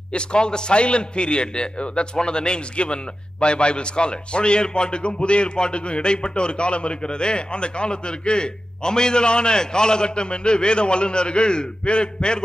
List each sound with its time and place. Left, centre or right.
0.1 s a man's voice: left